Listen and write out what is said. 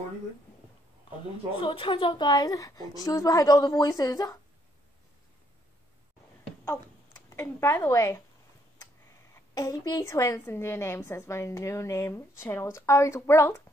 So it turns out, guys, she was behind all the voices. Oh, and by the way, AB Twins' new name, since my new name channel is Ari's World.